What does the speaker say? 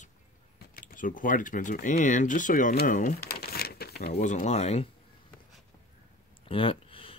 So quite expensive. And just so y'all know, I wasn't lying. That